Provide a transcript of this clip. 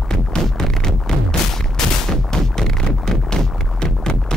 (no speech)